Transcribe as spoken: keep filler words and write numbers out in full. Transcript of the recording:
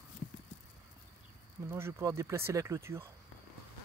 Maintenant, je vais pouvoir déplacer la clôture.